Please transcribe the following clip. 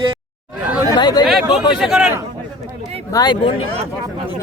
ভাই ভাই ভাই বন্ডি।